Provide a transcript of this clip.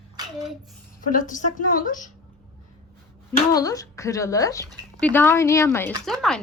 Evet. Fırlatırsak ne olur? Ne olur? Kırılır. Bir daha oynayamayız, değil mi?